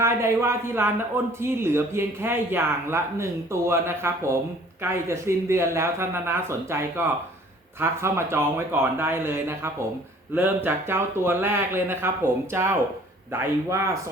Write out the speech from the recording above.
ค่ายไดว่าที่ร้านนะอ้นที่เหลือเพียงแค่อย่างละ 1 ตัวนะครับผมใกล้จะสิ้นเดือนแล้วถ้านานาสนใจก็ ทักเข้ามาจองไว้ก่อนได้เลยนะครับผมเริ่มจากเจ้าตัวแรกเลยนะครับผมเจ้าไดว่า